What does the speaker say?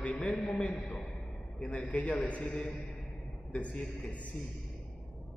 Primer momento en el que ella decide decir que sí.